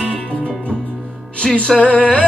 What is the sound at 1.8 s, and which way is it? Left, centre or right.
Music, left.